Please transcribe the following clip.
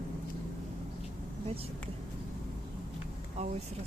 Бачите? А ось.